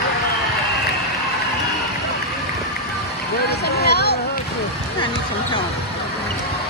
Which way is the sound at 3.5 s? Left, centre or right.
Left.